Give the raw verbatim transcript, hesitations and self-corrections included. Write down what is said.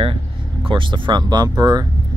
Of course, the front bumper.